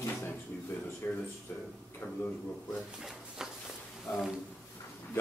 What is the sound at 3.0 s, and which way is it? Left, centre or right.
Drawer open or close, centre.